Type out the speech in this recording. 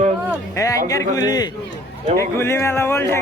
এই অ্যাঙ্কার গুলি, এই গুলি মেলা বল।